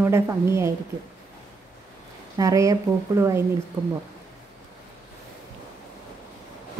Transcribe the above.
കൂടെ ഭംഗിയായിരിക്കും നിറയെ പൂക്കളുമായി നിൽക്കുമ്പോൾ.